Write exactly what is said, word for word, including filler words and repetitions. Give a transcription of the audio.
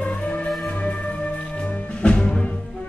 (no speech)